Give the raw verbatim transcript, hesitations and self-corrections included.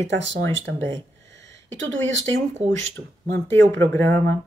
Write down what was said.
Limitações também. E tudo isso tem um custo, manter o programa.